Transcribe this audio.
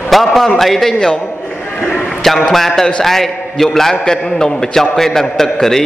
បើមិនអីទេញោម ចាំអាត្មាទៅស្អែក។ យប់ឡើងគិតនំបញ្ចុកគេដឹងទឹកការី។